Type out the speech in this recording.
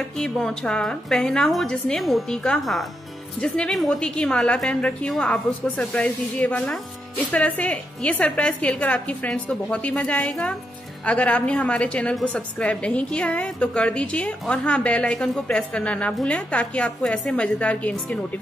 की बौछार, पहना हो जिसने मोती का हार। जिसने भी मोती की माला पहन रखी हो आप उसको सरप्राइज दीजिए वाला। इस तरह से ये सरप्राइज खेलकर आपकी फ्रेंड्स को बहुत ही मजा आएगा। अगर आपने हमारे चैनल को सब्सक्राइब नहीं किया है तो कर दीजिए और हाँ, बेल आइकन को प्रेस करना ना भूलें ताकि आपको ऐसे मजेदार गेम्स के नोटिफिकेशन।